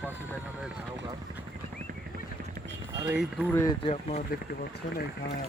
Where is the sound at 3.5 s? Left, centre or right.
Centre.